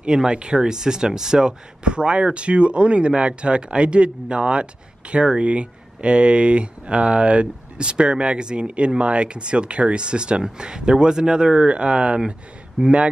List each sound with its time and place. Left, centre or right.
0.0 s speech: centre